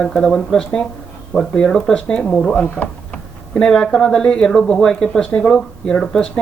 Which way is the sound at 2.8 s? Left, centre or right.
Left.